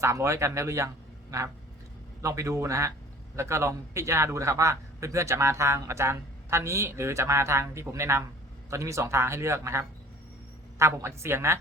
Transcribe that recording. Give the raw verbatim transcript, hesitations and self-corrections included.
สามร้อย กันแล้วหรือยังนะครับ ลองไปดูนะฮะแล้วก็ลองพิจารณาดูนะครับว่าเพื่อนๆจะมาทางอาจารย์ท่านนี้หรือจะมาทางที่ผมแนะนำตอนนี้มี สอง ทางให้เลือกนะครับ ทางผมอาจจะเสี่ยงนะ